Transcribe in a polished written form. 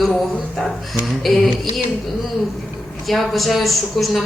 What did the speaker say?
Здоровим, так? І ну, я вважаю, що кожна